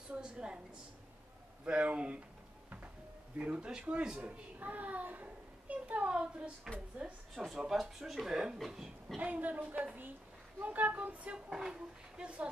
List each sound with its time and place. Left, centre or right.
0.1 s a child's voice: centre
1.6 s a child's voice: right
3.3 s a child's voice: right
4.2 s a child's voice: right
7.4 s speech: centre
9.2 s speech: right
11.3 s speech: centre